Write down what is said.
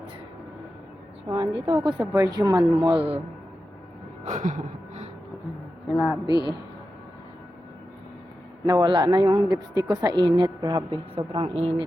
So, andito ako sa Burjuman Mall. Sinabi eh. Nawala na yung lipstick ko sa init. Grabe, sobrang init.